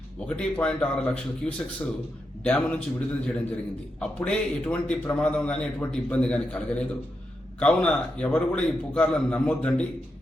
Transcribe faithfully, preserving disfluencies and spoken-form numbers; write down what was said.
ఒకటి పాయింట్ ఆరు లక్షల క్యూసెక్స్ డ్యాము నుంచి విడుదల చేయడం జరిగింది. అప్పుడే ఎటువంటి ప్రమాదం కానీ ఎటువంటి ఇబ్బంది కానీ కలగలేదు. కావున ఎవరు కూడా ఈ పుకార్లను నమ్మొద్దండి.